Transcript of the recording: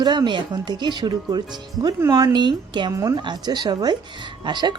আমি এখন থেকেই শুরু করছি। গুড মর্নিং, কেমন আছো সবাই? আশা